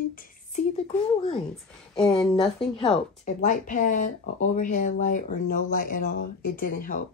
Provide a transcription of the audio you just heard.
See the grid lines, and nothing helped. A light pad, an overhead light, or no light at all, it didn't help.